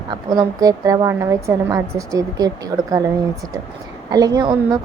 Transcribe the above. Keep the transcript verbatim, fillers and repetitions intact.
അപ്പോൾ നമുക്ക് എത്ര വണ്ണം വെച്ചാലും അഡ്ജസ്റ്റ് ചെയ്ത് കെട്ടി കൊടുക്കാമല്ലോ എന്ന് വിചാരിച്ചിട്ട്. അല്ലെങ്കിൽ ഒന്ന്.